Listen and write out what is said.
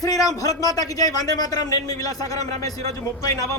శ్రీరామ్, భరత్ మాతాకి జై, వందే మాతరం. నేను మీ విలాసాగరం రమేష్. ఈరోజు 30 నవంబర్.